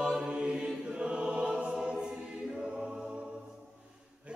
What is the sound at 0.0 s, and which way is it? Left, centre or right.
Choir, centre.